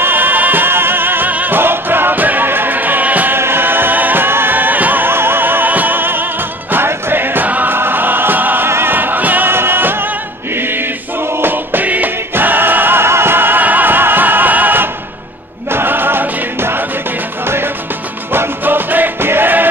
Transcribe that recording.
Otra vez a esperar y suplicar. Nadie, nadie quiere saber cuánto te quiero.